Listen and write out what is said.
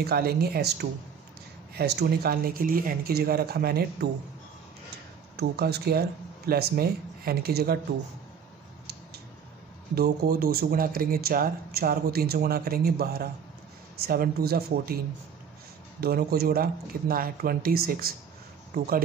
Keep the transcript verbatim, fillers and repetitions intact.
निकालेंगे S to. S to निकालने के लिए एन की जगह रखा मैंने टू, टू का स्क्वायर प्लस में एन की जगह टू, दो को दो से गुणा करेंगे चार, चार को तीन से गुणा करेंगे बारह, सेवन टू ज़ा फोर्टीन, दोनों को जोड़ा कितना है twenty six, to का।